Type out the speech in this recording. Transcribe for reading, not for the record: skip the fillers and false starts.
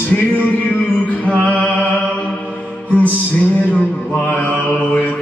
Till you come and sit a while with.